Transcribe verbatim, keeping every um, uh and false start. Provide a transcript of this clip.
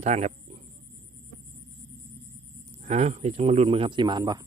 ทางครับ ฮะเดี๋ยวจังมาลุ้นมือครับสีมานบ่